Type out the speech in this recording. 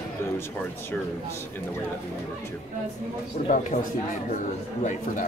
those hard serves in the way that we needed to. What about Kelsey made her right for that?